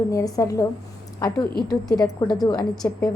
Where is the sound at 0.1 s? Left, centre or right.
Centre.